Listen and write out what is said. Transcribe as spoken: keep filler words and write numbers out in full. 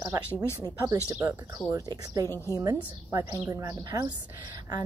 I've actually recently published a book called Explaining Humans by Penguin Random House, and